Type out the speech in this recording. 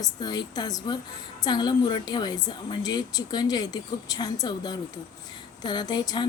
एक तासभर चांगलं मुरत ठेवायचं, म्हणजे चिकन जे आहे ते खूप छान चवदार होतं. तर आता हे छान.